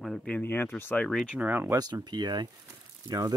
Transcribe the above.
Whether it be in the anthracite region or out in western PA. You know,